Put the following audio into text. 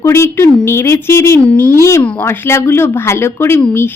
করে একটু নেড়ে চেড়ে নিয়ে মশলাগুলো ভালো করে।